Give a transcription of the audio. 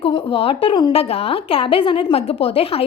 Water ఉండగా cabbage అనేది మగ్గిపోతే high.